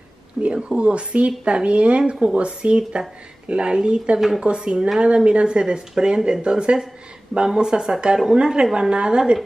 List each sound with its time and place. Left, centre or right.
0.5 s speech: right